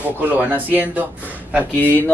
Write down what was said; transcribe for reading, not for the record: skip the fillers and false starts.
Poco lo van haciendo. Aquí.